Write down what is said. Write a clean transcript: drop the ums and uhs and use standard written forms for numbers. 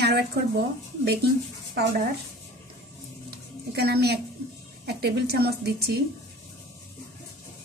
আরও অ্যাড করব baking powder. এখানে আমি এক টেবিল চামচ দিচ্ছি।